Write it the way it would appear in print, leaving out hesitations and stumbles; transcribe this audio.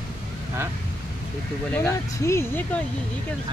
हाँ, फिर तू बोलेगा छी, ये क्या?